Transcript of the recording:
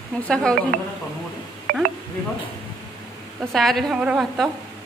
ମୂଷା ଖାଉଛି। ହଁ, ତ ସାର୍, ଏଠି ଆମର ଭାତ।